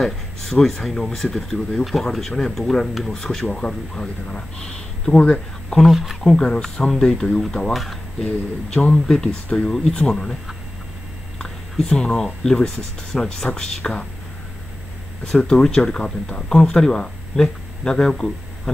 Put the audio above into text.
すごい才能を見せてるということがよくわかるでしょうね。僕らにも少しわかるわけだから。ところで、この今回の Someday という歌は、ジョン・ベティスといういつもの lyricist、すなわち作詞家、それとリチャード・カーペンター、この2人はね、仲良く。